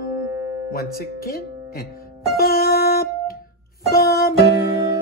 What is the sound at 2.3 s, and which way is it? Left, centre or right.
Music, left.